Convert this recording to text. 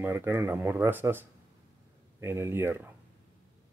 Marcaron las mordazas en el hierro.